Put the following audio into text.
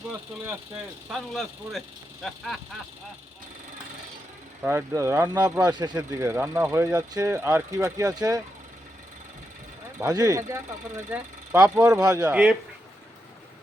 চলে আসছে সানগ্লাস পরে। প্রায় রান্না প্রায় শেষের দিকে, রান্না হয়ে যাচ্ছে। আর কি বাকি আছে? ভাজি, পাপড় ভাজা। পাপড় ভাজা। গিফট।